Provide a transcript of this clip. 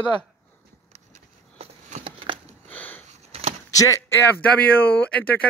The JFW Intercontinental.